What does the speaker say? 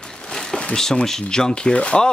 There's so much junk here. Oh!